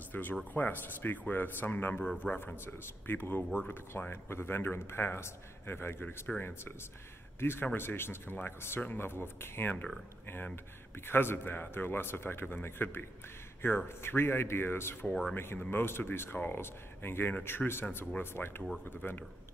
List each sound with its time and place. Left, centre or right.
0.1 s speech: left
15.0 s speech: centre
15.3 s speech: left
18.9 s speech: left